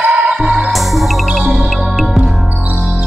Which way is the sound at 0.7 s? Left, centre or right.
Centre.